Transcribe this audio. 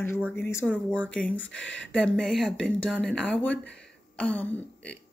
Work, any sort of workings that may have been done. And I would